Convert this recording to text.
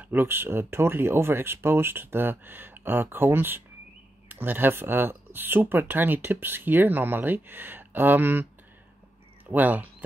looks totally overexposed. The cones that have super tiny tips here normally, well,